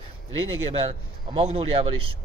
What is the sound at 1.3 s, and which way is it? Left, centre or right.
Speech, right.